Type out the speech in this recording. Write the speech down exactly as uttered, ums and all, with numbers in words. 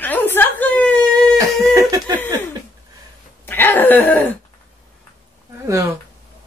Ang sakit! Ah! Ano?